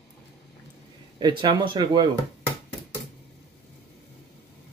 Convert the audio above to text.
Echamos el huevo.